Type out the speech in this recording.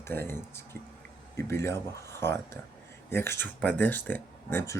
Велетенський і білява хата. Якщо впадеш ти на.